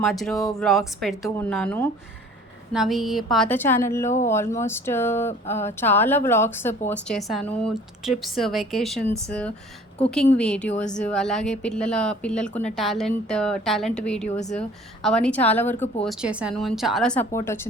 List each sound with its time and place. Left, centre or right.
0.0 s speech: centre
14.3 s speech: left
15.0 s speech: centre
16.0 s speech: centre